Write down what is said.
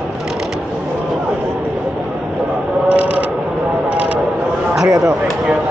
ありがとう。